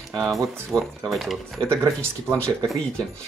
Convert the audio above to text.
Вот, давайте вот. Это графический планшет, как видите.